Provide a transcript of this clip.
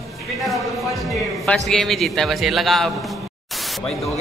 First game ही जीता है बस ये लगा अब। भाई दो।